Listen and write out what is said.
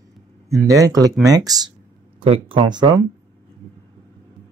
And then click max, click confirm.